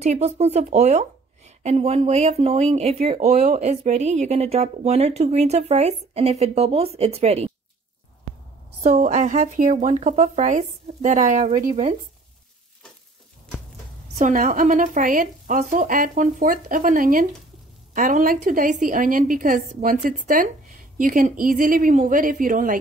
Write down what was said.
Tablespoons of oil. And one way of knowing if your oil is ready, you're going to drop 1 or 2 grains of rice, and if it bubbles, it's ready. So I have here 1 cup of rice that I already rinsed. So now I'm going to fry it. Also add 1/4 of an onion. I don't like to dice the onion because once it's done, you can easily remove it if you don't like.